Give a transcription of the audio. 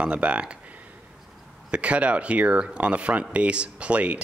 On the back. The cutout here on the front base plate.